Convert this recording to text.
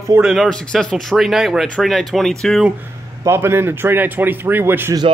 Forward to another successful trade night. We're at trade night 22, bumping into trade night 23, which is